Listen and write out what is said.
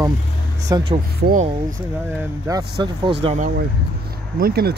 From Central Falls, and that's Central Falls down that way. Lincoln is.